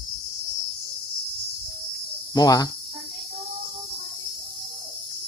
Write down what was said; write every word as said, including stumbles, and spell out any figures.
Mau ah?